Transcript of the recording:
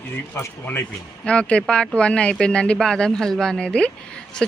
ఇది first one అయిపోయింది. Okay, part 1 అయిపోయిందండి బాదం హల్వా అనేది. సో.